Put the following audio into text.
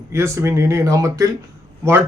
இயேசுவின் இனிய நாமத்தில்.